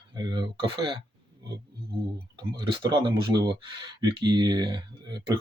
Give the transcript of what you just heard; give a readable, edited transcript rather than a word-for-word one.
в кафе, у там, ресторани, можливо, в які.